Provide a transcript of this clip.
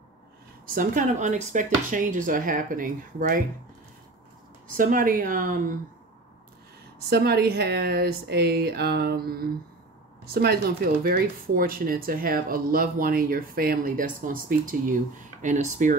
Some kind of unexpected changes are happening, right? Somebody's going to feel very fortunate to have a loved one in your family that's going to speak to you in a spiritual.